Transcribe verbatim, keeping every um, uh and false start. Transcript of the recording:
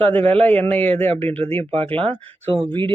அது விலை என்ன ஏது அப்படின்றதையும் பார்க்கலாம். So video.